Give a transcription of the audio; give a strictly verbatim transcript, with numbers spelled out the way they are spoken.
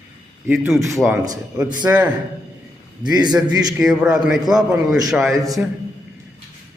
І тут фланці. Оце дві задвіжки і обратний клапан лишається.